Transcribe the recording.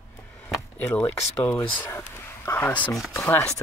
It'll expose some plastic.